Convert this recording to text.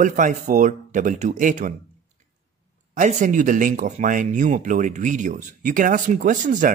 554 2281. I'll send you the link of my new uploaded videos. You can ask me questions directly.